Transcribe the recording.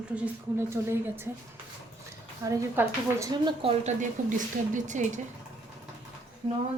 স্কুলে চলেই গেছে। আর এই যে কালকে বলছিলাম না কলটা দিয়ে খুব ডিস্টার্ব দিচ্ছে, এই যে। নন।